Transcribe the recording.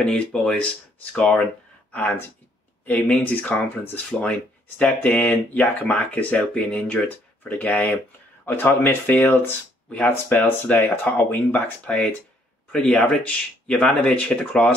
Japanese boys scoring, and it means his confidence is flying. Stepped in, Giakoumakis out being injured for the game. I thought midfield, we had spells today. I thought our wing backs played pretty average. Jovanovic hit the cross.